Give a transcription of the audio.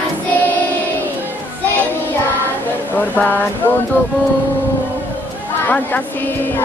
Korban untukmu, Pancasila.